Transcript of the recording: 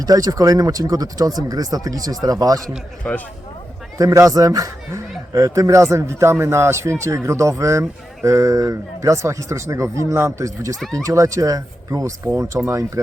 Witajcie w kolejnym odcinku dotyczącym gry strategicznej Stara Waśń. Cześć. Tym razem witamy na święcie grodowym Bractwa Historycznego Vinland. To jest 25-lecie plus połączona impreza.